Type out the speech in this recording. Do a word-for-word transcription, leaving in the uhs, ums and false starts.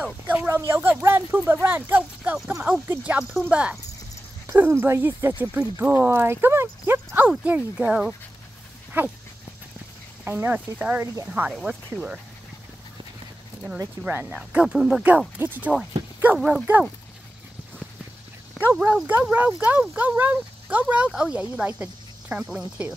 Go, Romeo, go, run, Pumbaa, run. Go, go, come on. Oh, good job, Pumbaa. Pumbaa, you're such a pretty boy. Come on. Yep. Oh, there you go. Hi. I know, it's already getting hot. It was cooler. I'm gonna let you run now. Go, Pumbaa, go. Get your toy. Go, Ro, go. Go, Ro, go, Ro, go, go, Ro, go, Ro. Oh, yeah, you like the trampoline, too.